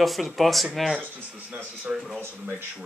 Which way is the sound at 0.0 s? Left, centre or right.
Centre.